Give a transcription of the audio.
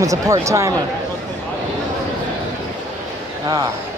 It's a part-timer.